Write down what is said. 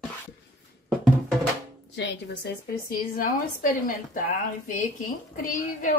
Gente, vocês precisam experimentar e ver que incrível.